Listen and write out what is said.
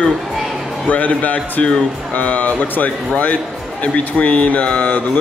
We're headed back to, looks like right in between the